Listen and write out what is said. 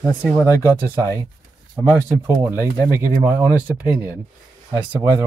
Let's see what they've got to say. But most importantly, let me give you my honest opinion as to whether